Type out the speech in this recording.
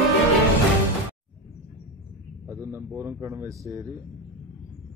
ಅದು ನಮ್ಮ ಬೋರಂ ಕಣಿವೆ ಸೇರಿ.